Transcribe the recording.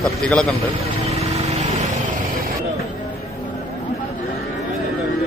കത്തികളൊക്കെ ഉണ്ട്.